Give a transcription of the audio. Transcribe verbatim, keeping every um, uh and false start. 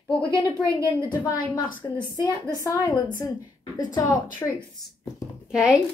But we're going to bring in the divine mask and the, the silence and the dark truths. Okay?